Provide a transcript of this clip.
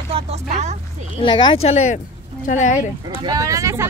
Toda tostada. Sí. En la gas, échale aire. Pero fíjate que así como